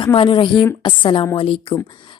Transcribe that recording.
रहीम। अस्सलाम वालेकुम।